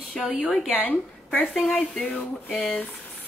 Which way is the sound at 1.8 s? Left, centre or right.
Left.